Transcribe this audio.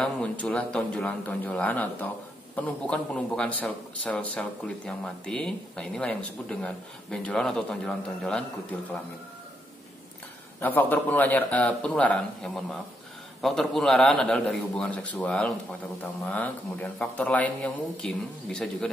Muncullah tonjolan-tonjolan atau penumpukan-penumpukan sel-sel kulit yang mati. Nah, inilah yang disebut dengan benjolan atau tonjolan-tonjolan kutil kelamin. Nah, faktor penularan, ya mohon maaf. Faktor penularan adalah dari hubungan seksual untuk faktor utama, kemudian faktor lain yang mungkin bisa juga.